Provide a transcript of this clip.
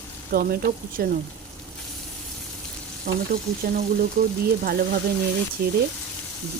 Tomato কুচানো। Tomato কুচানোগুলোকেও দিয়ে ভালোভাবে নেড়ে চেড়ে।